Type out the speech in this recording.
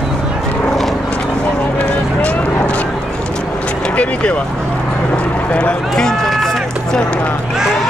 ¿En qué inning que va? El quinto, sexto.